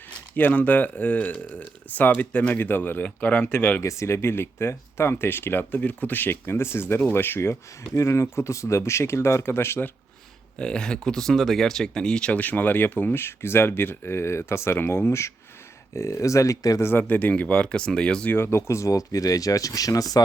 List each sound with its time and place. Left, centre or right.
0.3 s speech: left
3.8 s speech: left
10.6 s speech: centre
12.3 s speech: left
17.0 s speech: left
18.3 s speech: left
18.5 s speech: left